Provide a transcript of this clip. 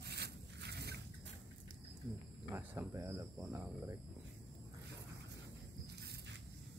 Nah, sampai ada pohon anggrek.